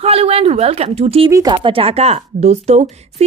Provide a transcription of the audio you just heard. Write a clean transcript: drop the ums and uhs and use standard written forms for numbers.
Hello and welcome to TV का पटाखा। दोस्तों,